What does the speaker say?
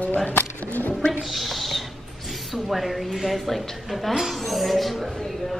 Which sweater you guys liked the best.